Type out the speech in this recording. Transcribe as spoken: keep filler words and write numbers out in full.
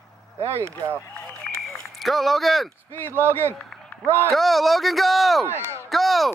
There you go. Go, Logan! Speed, Logan. Run! Go, Logan, go! Go!